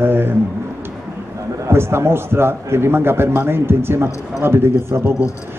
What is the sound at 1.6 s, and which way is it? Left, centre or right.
A man's voice, right.